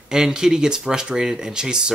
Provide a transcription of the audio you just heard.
And Kitty gets frustrated and chases